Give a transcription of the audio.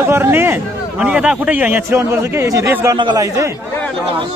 गर्ने अनि यता खुट्टा यहाँ छिराउनु पर्छ कि एकछिन रेस्ट गर्नको लागि चाहिँ।